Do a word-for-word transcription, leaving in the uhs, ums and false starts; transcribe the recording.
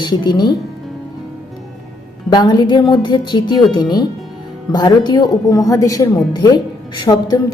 তিনি, বাঙালিদের মধ্যে তৃতীয় তিনি, ভারতীয় উপমহাদেশের মধ্যে সপ্তম।